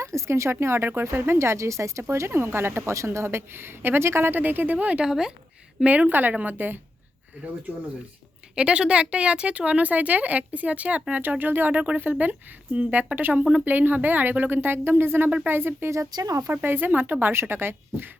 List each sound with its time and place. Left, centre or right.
0.0 s speech: right
0.6 s speech: right
2.9 s speech: right
4.4 s a woman's voice: right
5.0 s speech: centre
5.8 s a woman's voice: right
8.5 s a woman's voice: centre; by 11.8 s right
12.2 s a woman's voice: right
15.9 s speech: right
16.5 s speech: right